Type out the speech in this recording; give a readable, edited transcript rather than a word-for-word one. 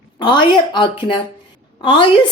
ஆயர் ஆக்கினார். ஆயர்.